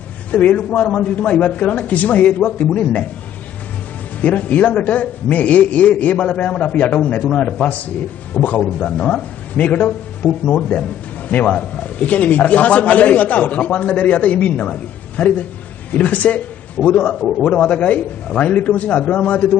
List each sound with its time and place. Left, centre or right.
0.3 s a man's voice: left
4.2 s a man's voice: left
7.3 s a man's voice: centre